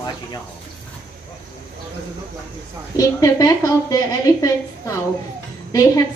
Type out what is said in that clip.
In the back of the elephant's mouth, they have